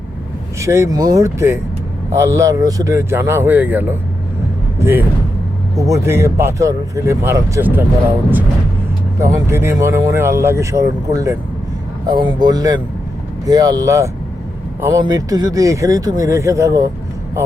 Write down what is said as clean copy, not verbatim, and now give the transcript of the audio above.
সেই মুহূর্তে আল্লাহর রসুলের জানা হয়ে গেল যে উপর থেকে পাথর ফেলে মারার চেষ্টা করা হচ্ছে। তখন তিনি মনে মনে আল্লাহকে স্মরণ করলেন এবং বললেন, হে আল্লাহ, আমার মৃত্যু যদি এখানেই তুমি রেখে থাকো,